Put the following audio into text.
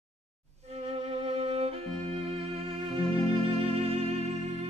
(no speech)